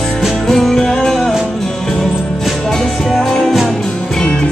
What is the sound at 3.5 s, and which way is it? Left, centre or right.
Music, centre.